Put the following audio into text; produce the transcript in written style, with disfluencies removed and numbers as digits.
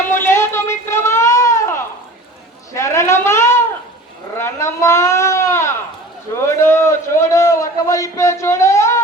లేదు మిత్రమా, శరణమా రణమా. చూడు చూడు, ఒకవైపే చూడు.